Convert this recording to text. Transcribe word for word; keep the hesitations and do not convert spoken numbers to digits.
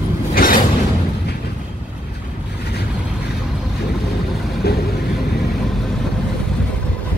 (no speech)